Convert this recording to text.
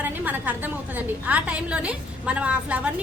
అని మనకు అర్థమవుతుందండి. ఆ టైంలోనే మనం ఆ ఫ్లవర్ని